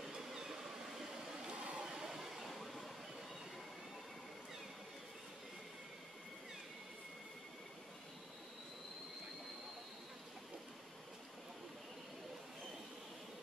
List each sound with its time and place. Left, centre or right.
0.1 s train: centre
1.5 s waves: right
1.9 s train: centre